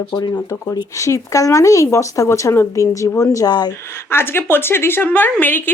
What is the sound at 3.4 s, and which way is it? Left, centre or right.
Speech, left.